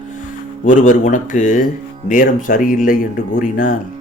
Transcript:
ஒருவர் உனக்கு நேரம் சரியில்லை என்று கூறினால்